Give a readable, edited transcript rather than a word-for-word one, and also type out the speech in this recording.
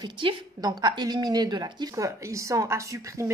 Effectif, donc à éliminer de l'actif, ils sont à supprimer.